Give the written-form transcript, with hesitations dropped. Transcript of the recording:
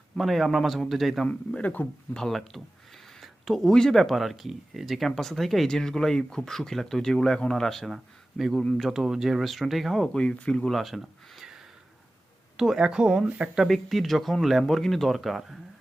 মানে আমরা মাঝে মধ্যে যাইতাম, এটা খুব ভাল লাগতো। তো ওই যে ব্যাপার আর কি, যে ক্যাম্পাসে থেকে এই জিনিসগুলাই খুব সুখী লাগতো, যেগুলো এখন আর আসে না। এগুলো যত যে রেস্টুরেন্টেই খাওয়া হোক ওই ফিলগুলো আসে না। তো এখন একটা ব্যক্তির যখন ল্যাম্বরগিনি দরকার,